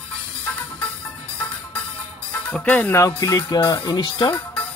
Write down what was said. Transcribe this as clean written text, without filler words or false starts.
Okay, now click install.